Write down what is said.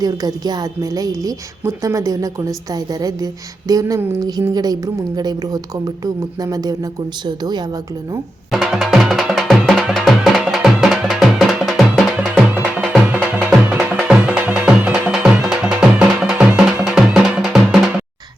ದೇವ್ರ ಗದ್ಗೆ ಆದಮೇಲೆ ಇಲ್ಲಿ ಮುತ್ನಮ್ಮ ದೇವ್ರನ್ನ ಕುಣಿಸ್ತಾ ಇದ್ದಾರೆ. ದೇವ್ರನ್ನ ಹಿಂದ್ಗಡೆ ಇಬ್ಬರು, ಮುಂದ್ಗಡೆ ಇಬ್ಬರು ಹೊತ್ಕೊಂಡ್ಬಿಟ್ಟು ಮುತ್ನಮ್ಮ ದೇವ್ರನ್ನ ಕುಣಿಸೋದು ಯಾವಾಗ್ಲೂ.